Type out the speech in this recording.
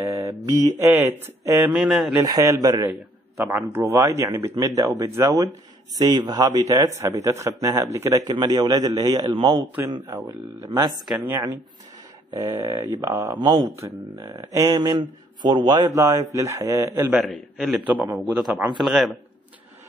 بيئات آمنة للحياة البرية. طبعا provide يعني بتمد أو بتزود، save habitats، habitat خدناها قبل كده الكلمة دي يا أولاد، اللي هي الموطن أو المسكن يعني، يبقى موطن آمن for wildlife للحياة البرية اللي بتبقى موجودة طبعا في الغابة.